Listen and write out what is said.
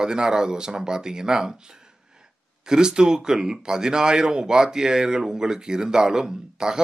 16வது வசனம் பார்த்தீங்கன்னா, கிறிஸ்துவுக்குள் 10,000 உபாத்தியாயர்கள் உங்களுக்கு இருந்தாலும்.